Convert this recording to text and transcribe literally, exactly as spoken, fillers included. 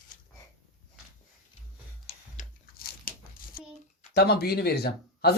Tamam, büyüğünü vereceğim. Hazır.